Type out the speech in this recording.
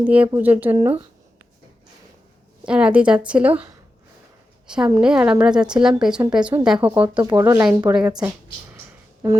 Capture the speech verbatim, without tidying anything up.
দিয়ে পুজোর জন্য। আর আদি যাচ্ছিল সামনে আর আমরা যাচ্ছিলাম পেছন পেছন। দেখো কত বড় লাইন পড়ে গেছে।